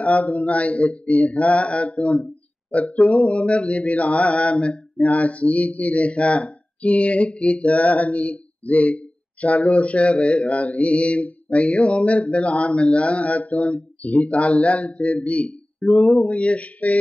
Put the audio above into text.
אדוני את פי האתון. ותאמר לבלעם מה עשיתי לך כי הכיתני זה שלוש רגלים. ויאמר בלעם לאתון כי התעללת בי לא ישחט.